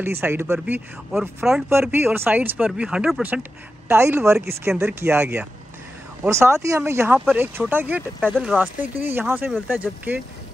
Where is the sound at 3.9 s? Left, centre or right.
Right.